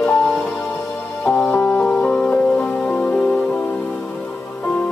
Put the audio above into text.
(no speech)